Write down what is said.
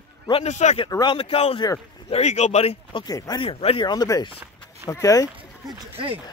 Run to second, around the cones here. There you go, buddy. Okay, right here on the base. Okay? Hey.